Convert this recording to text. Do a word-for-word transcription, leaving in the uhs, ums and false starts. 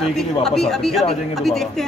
अभी अभी अभी अभी, अभी देखते हैं।